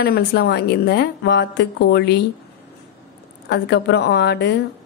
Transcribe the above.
அனிமல்ஸ்லாம் வாங்கியிருந்தேன். வாத்து, கோழி, அதுக்கப்புறம் ஆடு.